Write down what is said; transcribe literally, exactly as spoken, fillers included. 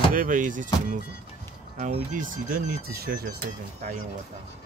Very, very easy to remove it. And with this, you don't need to stress yourself in tying water.